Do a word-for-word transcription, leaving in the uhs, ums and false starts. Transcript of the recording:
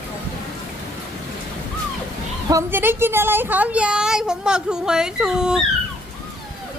ผมจะได้กินอะไรครับยาย ผมบอกถูกหวยถูก